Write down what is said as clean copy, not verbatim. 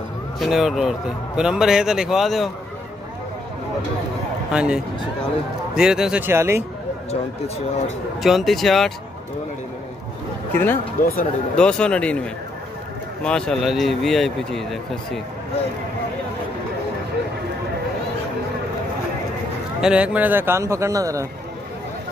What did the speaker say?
Chiniot road ते। कोई number है तो लिखवा दो। हाँ जी। 0346 3466 3466 299। कितना? 299। 299। माशाल्लाह जी, VIP चीज़ है खस्सी। एक मिनट कान पकड़ना ज़रा।